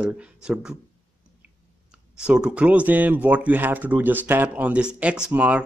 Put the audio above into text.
So to close them, what you have to do, just tap on this X mark.